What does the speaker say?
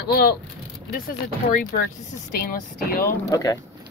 Well, this is a Tory Burch. This is stainless steel. Okay.